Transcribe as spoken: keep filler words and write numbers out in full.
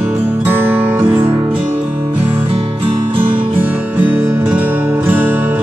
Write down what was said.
(no speech)